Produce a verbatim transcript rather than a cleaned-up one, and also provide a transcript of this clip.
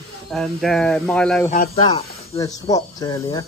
And uh, Milo had that. They swapped earlier.